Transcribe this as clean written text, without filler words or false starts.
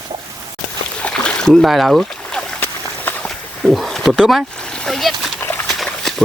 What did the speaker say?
ได้แล้ว โอ้ตัวเติมไหม ตัวเย็ด